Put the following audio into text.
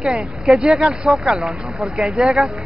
Que llega al Zócalo, ¿no? Porque llegas.